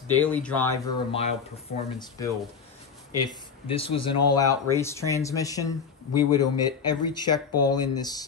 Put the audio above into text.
Daily driver, a mild performance build. If this was an all-out race transmission, we would omit every check ball in this.